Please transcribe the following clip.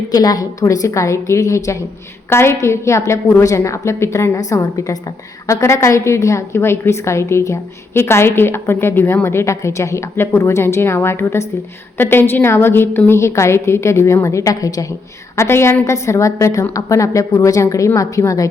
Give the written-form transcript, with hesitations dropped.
केला आहे. थोडेसे काळे तीळ घ्यायचे आहे. काळे तीळ हे आपल्या पूर्वजांना, आपल्या पितरांना समर्पित असतात. 11 काळे तीळ घ्या किंवा 21 काळे तीळ घ्या. हे काळे तीळ आपण त्या दिव्यामध्ये टाकायचे आहे. आपल्या पूर्वजांची नावं आठवत असतील तर त्यांची नावं घेत तुम्ही हे काळे तीळ त्या दिव्यामध्ये टाकायचे आहे. आता यानंतर सर्वात प्रथम आपण आपल्या पूर्वजांकडे माफी मागायची.